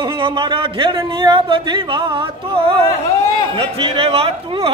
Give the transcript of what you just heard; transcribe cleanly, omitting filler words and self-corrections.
અમારા ઘેડની આ બધી વાતો નથી રેવાતું.